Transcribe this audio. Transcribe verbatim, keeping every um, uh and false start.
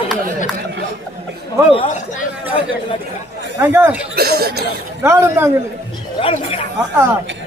ஓ, நாங்க நானும் தாங்க. ஆ ஆ.